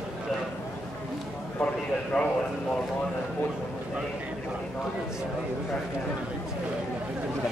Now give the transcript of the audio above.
Trying to keep that trouble, that's the bottom line. Unfortunately, track down.